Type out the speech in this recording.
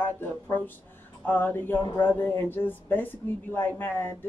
To approach the young brother and just basically be like, man,